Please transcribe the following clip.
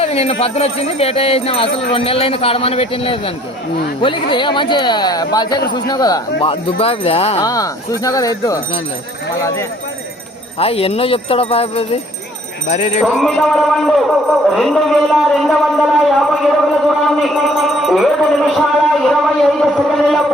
నిన్న పద్దున వచ్చింది, బేటా చేసినాం. అసలు 2 నెలలైంది కాడమని పెట్టిన లేదు దానికి. పొలికిది మంచి బాలచక్ర చూసినావు కదా? దుబాయ్దా? చూసినావు కదా ఎద్దు. మళ్ళీ అదే. ఎన్నో చెప్తాడా బాబు అది బరీ రేటు? 9వ రౌండ్ 2250 అడుగుల దూరాన్ని 7 నిమిషాల 25 సెకండ్ల.